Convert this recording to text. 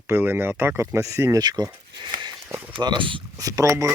Пилене, а так от насіннячко. Зараз спробую.